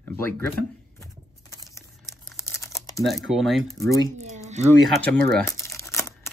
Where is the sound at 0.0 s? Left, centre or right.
Centre.